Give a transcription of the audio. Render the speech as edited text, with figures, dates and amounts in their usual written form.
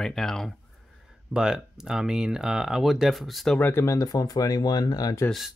Right now. But I mean, I would definitely still recommend the phone for anyone. Just